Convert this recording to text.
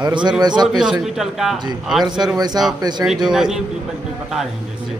अगर सर वैसा patient hospital का जी, अगर सर वैसा पेशेंट जो अभी बता रहे हैं जैसे।